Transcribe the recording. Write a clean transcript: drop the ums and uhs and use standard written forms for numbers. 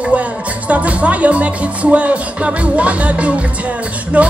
Well, start a fire, make it swell. Marijuana do tell. No.